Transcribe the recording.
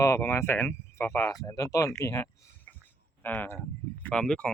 ก็ประมาณแสนฝ่าๆแสนต้นๆนี่ฮะ ความลึกของ